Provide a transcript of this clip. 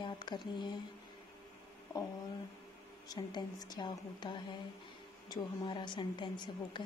याद करनी है और सेंटेंस क्या होता है, जो हमारा सेंटेंस है वो।